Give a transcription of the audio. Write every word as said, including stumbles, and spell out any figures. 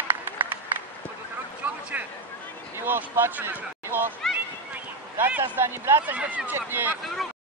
Miłosz, patrzysz, Miłosz. Wracasz za nim, wracasz, bo ci ucieknie.